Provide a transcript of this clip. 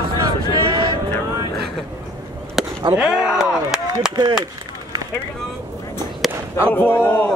Out of ball. Good pitch. Here we go. Out of ball.